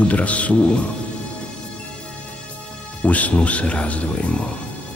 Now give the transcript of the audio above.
Rasula. U snu se razdvojimo.